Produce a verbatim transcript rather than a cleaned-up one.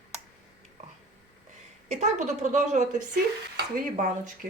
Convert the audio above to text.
І так буду продовжувати всі свої баночки.